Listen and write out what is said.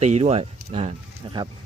ตีด้วยนะครับ